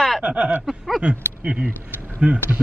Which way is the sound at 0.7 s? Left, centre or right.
Centre.